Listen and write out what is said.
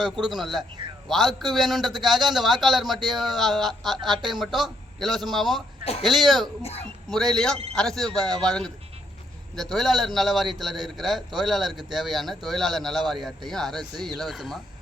கொடுக்கணும்ல. வாக்கு வேணுன்றதுக்காக அந்த வாக்காளர் மட்டும் அட்டையை மட்டும் இலவசமாகவும் எளிய முறையிலையும் அரசு வழங்குது. இந்த தொழிலாளர் நல வாரியத்தில் இருக்கிற தொழிலாளருக்கு தேவையான தொழிலாளர் நல வாரிய அட்டையும் அரசு இலவசமாக.